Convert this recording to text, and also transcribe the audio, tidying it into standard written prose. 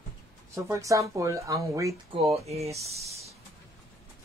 So for example, ang weight ko is